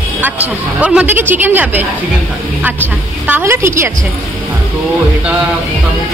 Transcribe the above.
আচ্ছা, ওর মধ্যে কি চিকেন যাবে? চিকেন থাকবে। আচ্ছা, তাহলে ঠিকই আছে। হ্যাঁ, তো এটা মোটামুটি।